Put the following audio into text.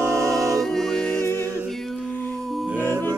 With you. Never.